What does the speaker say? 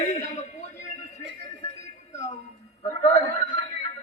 ನಮ್ಮ ಪೂಜೆಯನ್ನು ಸ್ವೀಕರಿಸಬೇಕು ತಾವು. ಗೊತ್ತಾಗುತ್ತೆ.